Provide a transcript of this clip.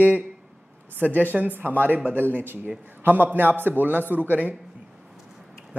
Suggestions हमारे बदलने चाहिए। हम अपने आप से बोलना शुरू करें।